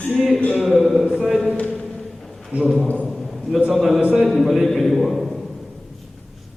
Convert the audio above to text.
І сайт журналу. Національний сайт Неболейка.ua.